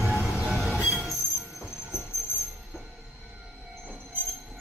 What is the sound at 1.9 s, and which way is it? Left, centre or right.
Train wheels squealing, left.